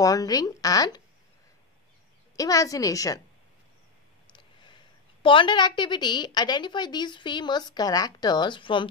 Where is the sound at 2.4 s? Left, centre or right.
Centre.